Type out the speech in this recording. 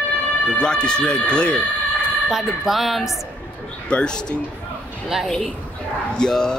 The rocket's red glare. By the bombs bursting. Like. Yeah.